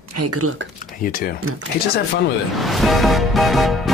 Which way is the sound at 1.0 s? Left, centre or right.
Left.